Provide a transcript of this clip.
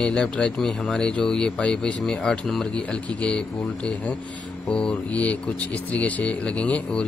Left right में हमारे जो ये पाइप है इसमें 8 नंबर की अलकी के बोल्ट हैं और ये कुछ इस तरीके से लगेंगे। और।